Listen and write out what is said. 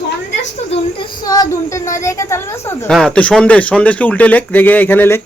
সন্দেশ তো দুনটে স দুনটে নয় রেখে তাহলে সদ। হ্যাঁ, তো সন্দেশ, সন্দেশকে উল্টে লেখ, দেখে এখানে লেখ।